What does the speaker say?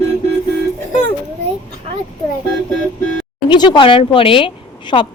কিছু করার পরে সব।